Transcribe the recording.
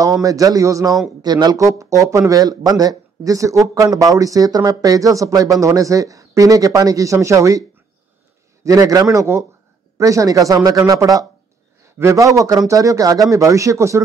गांवों में जल योजनाओं के नलकूप ओपन वेल बंद है, जिससे उपखंड बावड़ी क्षेत्र में पेयजल सप्लाई बंद होने से पीने के पानी की समस्या हुई, जिन्हें ग्रामीणों को परेशानी का सामना करना पड़ा। विभाग व कर्मचारियों के आगामी भविष्य को।